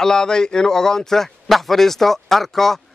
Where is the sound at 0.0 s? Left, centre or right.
Centre.